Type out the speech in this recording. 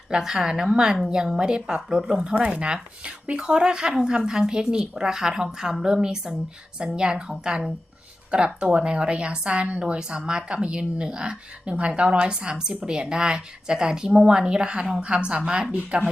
ราคาน้ำมันยังไม่ได้ปรับลดลงเท่าไหร่นะ วิเคราะห์ราคาทองคำทางเทคนิค ราคาทองคำเริ่มมีสัญญาณของการ กลับตัวในระยะสั้น โดยสามารถกลับมายืนเหนือ 1,930 เหรียญได้ จากการที่เมื่อวานนี้ราคาทองคำสามารถดีดกลับมา